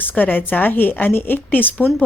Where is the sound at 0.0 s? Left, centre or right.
Left.